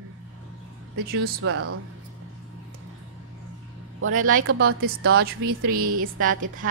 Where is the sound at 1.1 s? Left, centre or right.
Right.